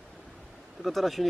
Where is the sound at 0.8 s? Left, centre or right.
Centre.